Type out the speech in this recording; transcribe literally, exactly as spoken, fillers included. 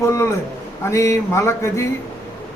बोललेलो आहे आणि मला कधी.